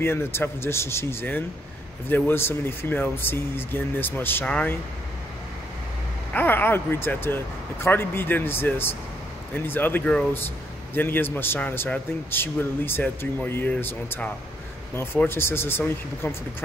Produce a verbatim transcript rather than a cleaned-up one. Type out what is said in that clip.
Be in the tough position she's in if there was so many female M Cs getting this much shine. I, I agree to that. If Cardi B didn't exist and these other girls didn't get as much shine as her, I think she would at least have three more years on top. But unfortunately, since there's so many people come for the crown,